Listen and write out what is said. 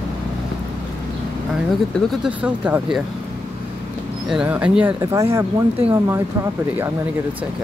I mean, look at the filth out here. You know, and yet if I have one thing on my property, I'm going to get a ticket.